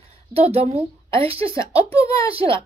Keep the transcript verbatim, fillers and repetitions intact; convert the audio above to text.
Do domu a ještě se opovážila.